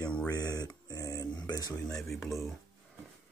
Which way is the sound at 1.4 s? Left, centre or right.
Left.